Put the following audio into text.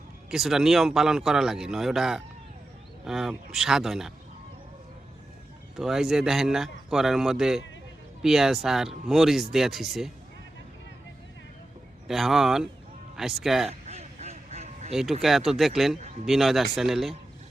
কিছুটা নিয়ম পালন করা লাগে, নয় ওটা স্বাদ হয় না। তো এই যে দেখেন না, কড়ার মধ্যে পেঁয়াজ আর মরিচ দেয়া থইছে। এখন আজকে এইটুকু এত দেখলেন বিনয়দার চ্যানেলে।